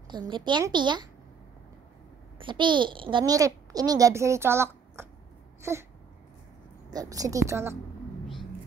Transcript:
Tuh, mirip PNP ya. Tapi nggak mirip. Ini nggak bisa dicolok. Nggak bisa dicolok.